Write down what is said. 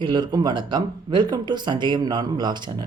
எல்லோருக்கும் வணக்கம். Welcome to சஞ்சயும் நானும் வ்லாக் சேனல்.